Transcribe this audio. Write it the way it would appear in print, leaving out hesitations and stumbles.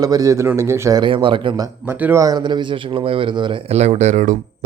പരിചയത്തിലുണ്ടെങ്കിൽ share ചെയ്യാൻ മറക്കണ്ട. മറ്റൊരു വാഹനത്തിന്റെ വിശേഷങ്ങളുമായി വരുന്നവരെ എല്ലാ കൂട്ടുകാരോടും.